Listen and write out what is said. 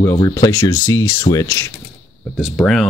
Will replace your Z switch, but this brown.